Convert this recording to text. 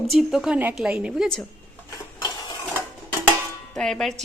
সবজির দোকান এক লাইনে, বুঝেছো? তো এবার।